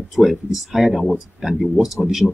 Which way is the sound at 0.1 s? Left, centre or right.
Centre.